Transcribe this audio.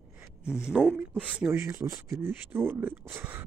Em nome do Senhor Jesus Cristo, oh Deus.